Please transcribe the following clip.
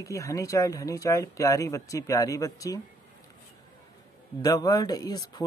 कि honey child, honey child, प्यारी बच्ची, प्यारी बच्ची। The world is full.